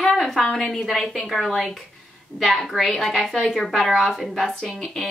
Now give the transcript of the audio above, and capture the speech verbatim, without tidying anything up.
I haven't found any that I think are like that great. Like I feel like you're better off investing in